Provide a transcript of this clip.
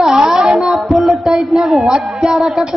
ಆಗ ನಾ ಫುಲ್ ಟೈಟ್ನಾಗ ಒದ್ದಾಡಕತ್ತ.